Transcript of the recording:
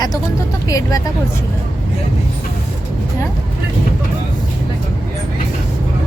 এতক্ষণ তো পেট ব্যথা করছিল। হ্যাঁ।